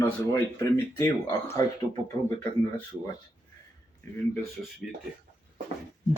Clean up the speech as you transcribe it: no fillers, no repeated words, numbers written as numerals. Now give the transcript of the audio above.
Називають примітив, а хай хто попробує так нарисувати. І він без освіти.